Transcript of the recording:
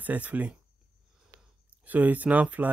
Successfully. So it's now flash.